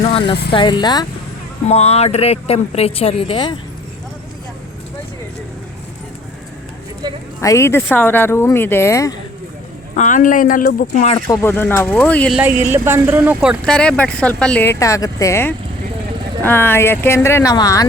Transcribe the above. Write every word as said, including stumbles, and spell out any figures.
ಅನ್ನಿಸ್ತಾ ಇಲ್ಲ. Moderate temperature ಇದೆ. ಐದು ಸಾವಿರ ರೂಮ್ ಇದೆ. ಆನ್ಲೈನಲ್ಲೂ ಬುಕ್ ಮಾಡ್ಕೋಬೋದು ನಾವು, ಇಲ್ಲ ಇಲ್ಲಿ ಬಂದ್ರೂ ಕೊಡ್ತಾರೆ, ಬಟ್ ಸ್ವಲ್ಪ ಲೇಟ್ ಆಗುತ್ತೆ. ಯಾಕೆಂದರೆ ನಾವು.